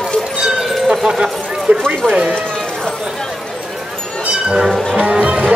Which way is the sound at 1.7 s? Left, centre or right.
Right.